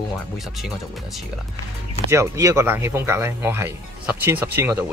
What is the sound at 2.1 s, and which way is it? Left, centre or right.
Speech, centre.